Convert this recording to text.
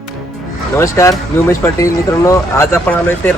नमस्कार, मी उमेश पाटील. मित्रांनो, आज आपण आलोय ते.